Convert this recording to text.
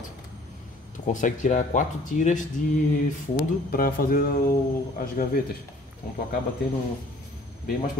Tu consegue tirar 4 tiras de fundo para fazer as gavetas. Então tu acaba tendo bem mais.